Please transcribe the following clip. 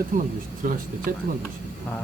Z만 누르시면 들어가실 때 Z만 누르시면 돼요.